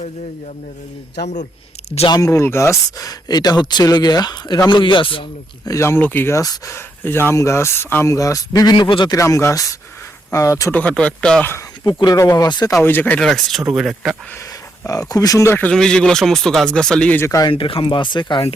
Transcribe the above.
আপনার জামরুল। জামরুল গাছ। এটা হচ্ছে হলো গিয়া এটা আমলকি গাছ, এই যে আমলকি গাছ, এই যে আম গাছ, আম গাছ, বিভিন্ন প্রজাতির আম গাছ। ছোটখাটো একটা পুকুরের অভাব আছে, তাও এই যে কাইটা রাখছে ছোট করে একটা। খুবই সুন্দর একটা জমি, যেগুলো সমস্ত গাছগাছালি, এই যে কারেন্টের খাম্বা আছে, কারেন্ট।